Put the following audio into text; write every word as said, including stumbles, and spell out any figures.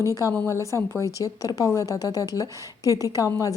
दोन्ही कामं मला संपवायची आहेत. तर पाहूयात आता त्यातलं किती काम माझं.